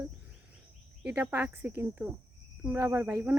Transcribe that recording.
এটা পাকছে কিন্তু, তোমরা আবার ভাইবো না।